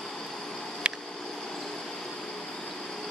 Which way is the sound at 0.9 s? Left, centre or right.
Right.